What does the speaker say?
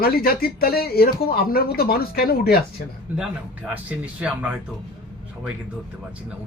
বাঙালি জাতির তাহলে এরকম আপনার মতো মানুষ কেন উঠে আসছে না? না না, উঠে আসছে নিশ্চয়ই, আমরা হয়তো সবাইকে ধরতে পারছি না।